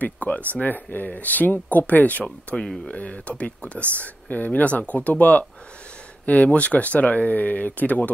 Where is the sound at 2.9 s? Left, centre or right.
Left.